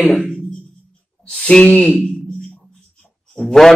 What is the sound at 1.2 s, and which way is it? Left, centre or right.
Speech, centre.